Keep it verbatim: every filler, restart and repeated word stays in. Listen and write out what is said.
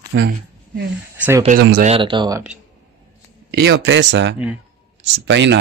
Mm. Mm. Sasa hiyo pesa mzae atatoa wapi? Hiyo pesa Mm. Spaina.